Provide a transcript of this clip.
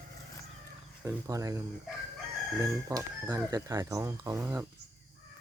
เป็นเพราะอะไรกัน เป็นเพราะการจะถ่ายท้องของเขาครับ